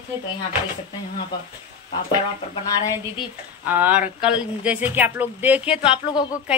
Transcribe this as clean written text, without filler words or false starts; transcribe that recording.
थे। तो यहाँ पर देख सकते हैं, यहाँ पर पापड़ वापड़ बना रहे हैं दीदी। और कल जैसे कि आप लोग देखे तो आप लोगों को।